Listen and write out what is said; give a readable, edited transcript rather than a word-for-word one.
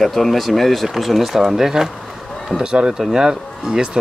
Un mes y medio se puso en esta bandeja, empezó a retoñar y esto